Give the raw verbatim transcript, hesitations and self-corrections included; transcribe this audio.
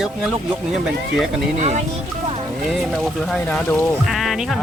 ยกงั้นลูกยกนี้มันเป็นเค้กอันนี้นี่ วันนี้ดีกว่า นี่แม่อูซื้อให้นะดู อ่านี่ของ